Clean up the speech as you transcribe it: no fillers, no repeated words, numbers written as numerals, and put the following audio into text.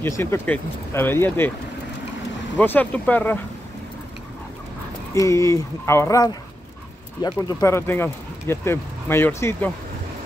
Yo siento que deberías de gozar tu perra y ahorrar. Ya con tu perra ya esté mayorcito.